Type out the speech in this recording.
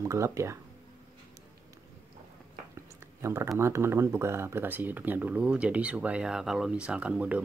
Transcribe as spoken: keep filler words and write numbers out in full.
Gelap ya. Yang pertama teman-teman buka aplikasi YouTube-nya dulu. Jadi supaya kalau misalkan mode